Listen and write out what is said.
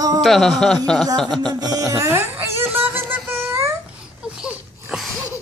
Oh, are you loving the bear? Are you loving the bear?